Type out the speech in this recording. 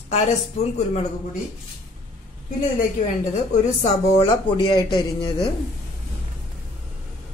അര സ്പൂൺ കുരുമുളക് പൊടി. പിന്നെ ഇതിലേക്ക് വേണ്ടത് ഒരു സബോള പൊടിയായിട്ട് അരിഞ്ഞത്.